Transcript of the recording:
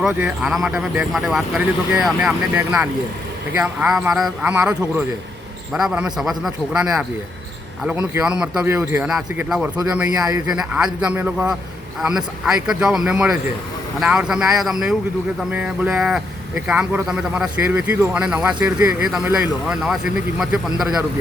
છે. આના માટે અમે બેગ માટે વાત કરેલી તો કે અમે અમને બેગ ના આપીએ, તો કે આ મારો છોકરો છે, બરાબર, અમે સભાસદના છોકરાને આપીએ. આ લોકોનું કહેવાનું મંતવ્ય એવું છે. અને આજથી કેટલા વર્ષોથી અમે અહીંયા આવીએ છીએ અને આ જ રીતે અમે લોકો અમને આ એક જ જવાબ અમને મળે છે. અને આ વર્ષે અમે આવ્યા તો અમને એવું કીધું કે તમે બોલે એક કામ કરો, તમે તમારા શેર વેચી દો અને નવા શેર છે એ તમે લઈ લો. હવે નવા શેરની કિંમત છે 15,000 રૂપિયા.